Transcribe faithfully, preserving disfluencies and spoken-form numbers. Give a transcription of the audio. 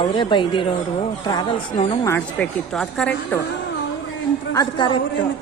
ಅವರೇ ಬೈದಿರೋರು ಟ್ರಾವೆಲ್ಸ್ನೂ ಮಾಡಿಸ್ಬೇಕಿತ್ತು. ಅದು ಕರೆಕ್ಟು, ಅದು ಕರೆಕ್ಟು.